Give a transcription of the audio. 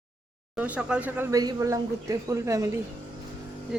তো সকাল সকাল বেরিয়ে পড়লাম ঘুরতে, ফুল ফ্যামিলি। যে।